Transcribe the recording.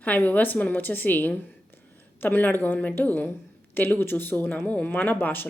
Hi viewers, మనం వచ్చేసి Tamil Nadu government Telugu చూస్తూ ఉన్నాము. మన భాష.